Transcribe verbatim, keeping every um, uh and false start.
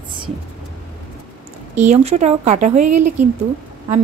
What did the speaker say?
এই অংশটাও কাটা হয়ে গেলে কিন্তু আমি।